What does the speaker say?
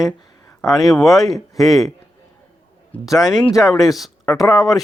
आणि वय हे जॉईनिंगच्या वेळेस 18 वर्ष.